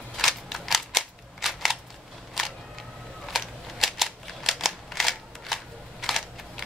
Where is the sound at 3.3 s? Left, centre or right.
Centre.